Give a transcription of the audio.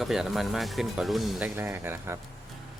ก็ประหยัดน้ำมันมากขึ้นกว่ารุ่นแรกๆนะครับ